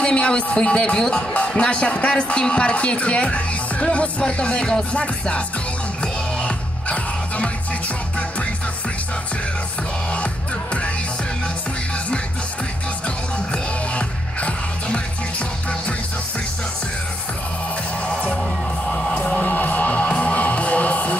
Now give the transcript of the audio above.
Miały swój debiut na siatkarskim parkiecie klubu sportowego Zaksa.